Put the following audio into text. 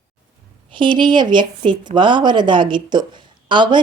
ಹಿರಿಯ ವ್ಯಕ್ತಿತ್ವ ಅವರದಾಗಿತ್ತು.